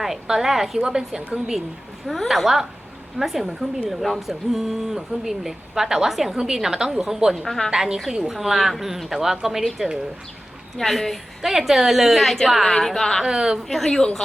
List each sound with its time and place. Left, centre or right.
0.0 s speech: centre
2.0 s a woman's voice: centre
7.4 s a woman's voice: centre
7.7 s speech: centre
8.3 s speech: centre
10.8 s a woman's voice: centre
12.2 s a woman's voice: centre
13.2 s speech: centre
13.7 s speech: centre